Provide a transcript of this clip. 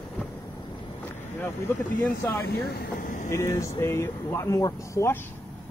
Now, if we look at the inside here, it is a lot more plush.